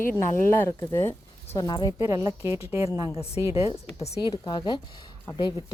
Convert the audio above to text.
Seed நல்லா இருக்குது. So நிறைய பேர் எல்லாம் கேட்டுகிட்டே இருந்தாங்க சீடு. இப்போ சீடுக்காக அப்படியே விட்டு.